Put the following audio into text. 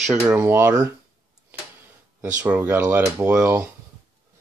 Sugar and water. This is where we got to let it boil.